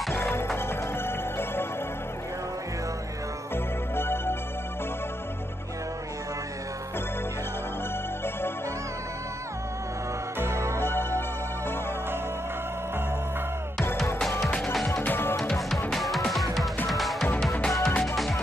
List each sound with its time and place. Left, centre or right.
0.6 s music: left
3.5 s music: left
10.4 s music: right
10.8 s music: left
14.2 s music: centre
15.0 s music: left
15.9 s music: centre